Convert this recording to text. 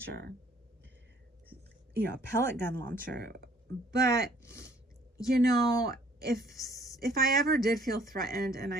You know, a pellet gun launcher. But, you know, if I ever did feel threatened and